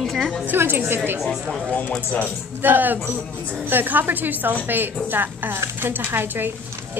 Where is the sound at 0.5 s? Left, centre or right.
Right.